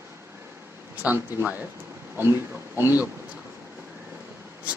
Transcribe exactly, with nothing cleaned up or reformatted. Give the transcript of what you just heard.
শান্তি মায়ের অমীয় অমীয় কথা।